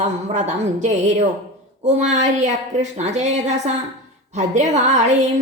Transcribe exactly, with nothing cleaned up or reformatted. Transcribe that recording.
വ്രതം ചേരു കുമാര്യ കൃഷ്ണചേതസ ഭദ്രകാളീം.